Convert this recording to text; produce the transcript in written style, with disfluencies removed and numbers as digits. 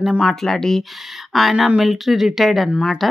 మాట్లాడి, ఆయన military retired అనమాట.